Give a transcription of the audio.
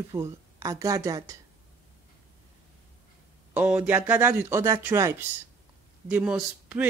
People are gathered, or they are gathered with other tribes, they must pray.